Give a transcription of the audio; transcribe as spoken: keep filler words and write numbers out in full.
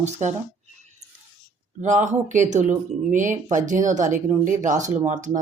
నమస్కారం. రాహు కేతులు మే పద్దెనిమిదవ తారీఖు నుండి రాసులు మారుతున్నారు.